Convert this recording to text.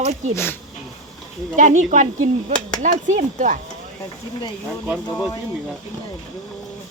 ว่ากิน จานนี้ก่อนกินแล้วซิมตัว แต่ซิมได้อยู่ ก่อนก็บ่ซิมอีกอะ ซิมได้อยู่